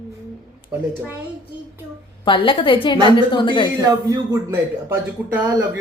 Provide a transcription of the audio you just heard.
പല്ലേച്ചോ? പല്ലൊക്കെ തേച്ച് കഴിഞ്ഞിട്ട് എന്റെ അടുത്ത് വന്ന് കഴിച്ചു. Love you, good night. അപ്പൊ അജുക്കുട്ട, ലവ്.